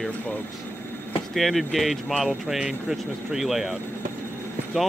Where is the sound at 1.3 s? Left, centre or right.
Centre.